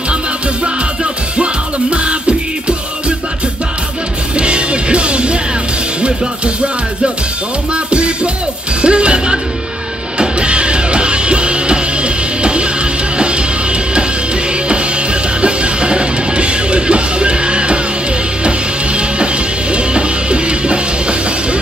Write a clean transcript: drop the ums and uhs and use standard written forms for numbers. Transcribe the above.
I'm about to rise up. All of my people, we're about to rise up. Here we come now. We're about to rise up. All my people, we're about to rise up. Here I come. Rise up, all my people. We're about to rise up. Here we come now. All my people.